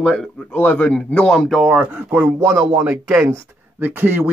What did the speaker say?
11, Noam Dar, going one-on-one against the Kiwi.